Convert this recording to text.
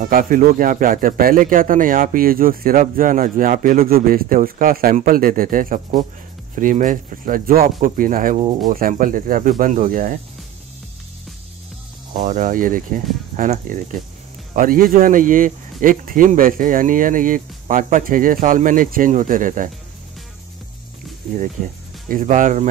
काफ़ी लोग यहाँ पे आते हैं। पहले क्या था ना, यहाँ पे ये जो सिरप जो है ना, जो यहाँ पे लोग जो बेचते हैं उसका सैंपल देते थे सबको फ्री में, जो आपको पीना है वो सैंपल देते थे। अभी बंद हो गया है। और ये देखिए, है ना, ये देखिए। और ये जो है ना, ये एक थीम बेस है, यानी ये ना ये 5-5 6-6 साल में नहीं चेंज होते रहता है। ये देखिए, इस बार।